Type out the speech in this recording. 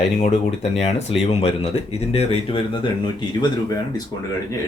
ലൈനിങ്ങോട് കൂടി തന്നെയാണ് സ്ലീവും വരുന്നത്. ഇതിന്റെ റേറ്റ് വരുന്നത് 820 രൂപയാണ്. ഡിസ്കൗണ്ട് കഴിഞ്ഞ്.